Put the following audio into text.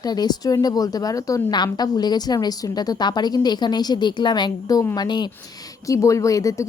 একটা রেস্টুরেন্টে বলতে পারো। তো নামটা ভুলে গেছিলাম রেস্টুরেন্টটা। তো তারপরে কিন্তু এখানে এসে দেখলাম একদম মানে কি বলবো, এদের তো।